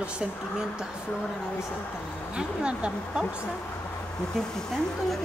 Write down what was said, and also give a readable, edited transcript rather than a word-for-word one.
Los sentimientos afloran a veces hasta las lágrimas, dan pausa. Meterte tanto.